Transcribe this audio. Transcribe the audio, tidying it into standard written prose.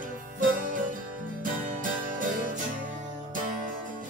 And you.